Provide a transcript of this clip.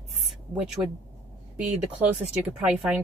which would be the closest you could probably find.